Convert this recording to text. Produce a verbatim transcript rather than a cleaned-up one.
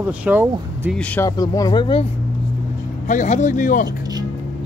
The show, D's Shop in the Morning, right, Riv? How, how do you like New York?